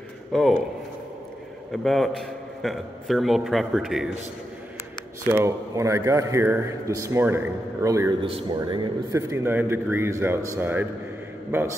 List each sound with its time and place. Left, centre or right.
0.3 s speech: centre
1.7 s a man's voice: centre
5.2 s speech: centre